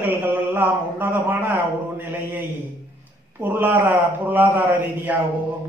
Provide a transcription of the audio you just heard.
எல்லாம் உன்னதமான ஒரு நிலையை பொருளாதார ரீதியாகவும்.